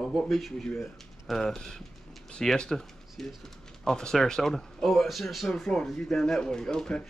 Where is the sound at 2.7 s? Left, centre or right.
Centre.